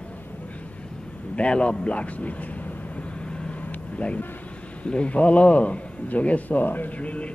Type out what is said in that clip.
Bell of blacksmith. Like, do you follow Yogeshwar? Not really.